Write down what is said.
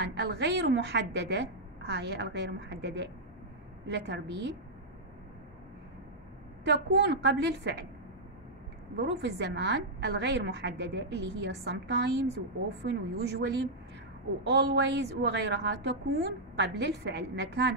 الغير محددة، هاي الغير محددة letter B، تكون قبل الفعل. ظروف الزمان الغير محددة اللي هي sometimes و often و usually و always وغيرها تكون قبل الفعل، مكان.